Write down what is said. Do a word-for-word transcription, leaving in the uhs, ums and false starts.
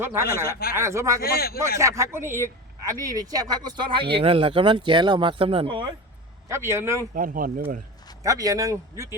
สวนผักกันนะอันนั้นสวนผักก็บ่บ่แคบผักกว่านี้อีก อันนี้นี่แคบผักก็สวนผักอีก นั่นแหละกำนันแก่เรามักสำนั้น โอ้ยกับอีกอันหนึง บ้านห่อนด้วยบ่ กับอีกอันหนึงอยู่ติด